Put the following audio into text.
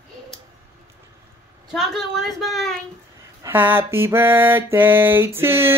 Chocolate one is mine. Happy birthday to